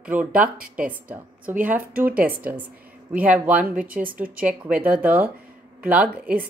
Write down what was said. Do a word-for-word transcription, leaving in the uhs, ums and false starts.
product tester. So we have two testers. We have one which is to check whether the plug is